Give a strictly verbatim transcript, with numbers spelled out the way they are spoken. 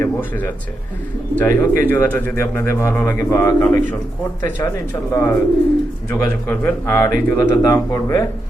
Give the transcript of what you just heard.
বসে যাচ্ছে। যাই হোক, এই জোড়াটা যদি আপনাদের ভালো লাগে বা কালেকশন করতে চান, ইনশাল্লাহ যোগাযোগ করবেন। আর এই জোড়াটার দাম পড়বে।